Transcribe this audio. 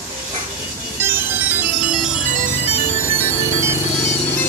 (no speech)